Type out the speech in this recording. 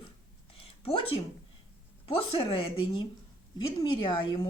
Потім посередині відміряємо.